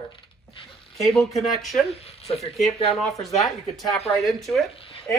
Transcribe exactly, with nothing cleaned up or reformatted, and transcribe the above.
Cable connection. So if your campground offers that, you could tap right into it.